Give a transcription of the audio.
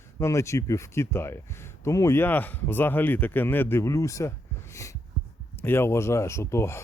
Наночіпів в Китаї. Тому я взагалі таке не дивлюся. Я вважаю, що то.